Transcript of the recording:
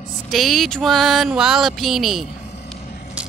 Stage 1 Walipini.